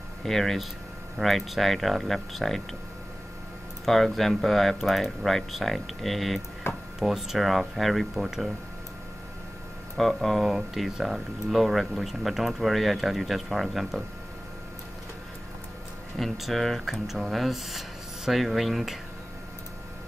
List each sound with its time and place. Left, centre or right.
0.2 s speech: centre
3.8 s speech: centre
6.7 s speech: left
7.0 s speech: centre
9.9 s speech: centre
16.2 s speech: centre